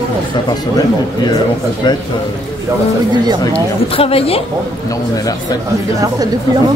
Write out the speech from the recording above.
Fois par semaine, et puis on complète régulièrement. Vous travaillez? Non, on est à la retraite. On est à la retraite depuis un moment.